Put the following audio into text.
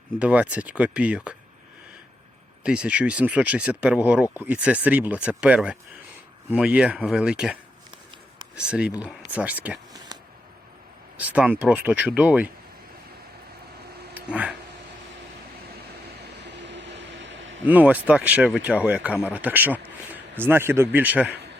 20 копійок 1861 року. І це срібло, це перше моє велике срібло царське. Стан просто чудовий. Ну, ось так ще витягує камера. Так що знахідок більше.